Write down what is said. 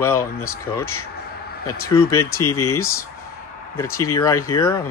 Well, in this coach, got two big TVs. Got a TV right here.